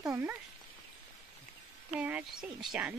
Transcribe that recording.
Onlar. Meğer şeymiş yani.